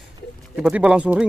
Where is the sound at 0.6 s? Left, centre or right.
Centre.